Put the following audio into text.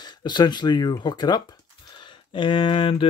Essentially, you hook it up and